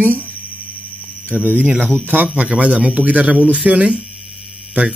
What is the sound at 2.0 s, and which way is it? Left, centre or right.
Speech, right.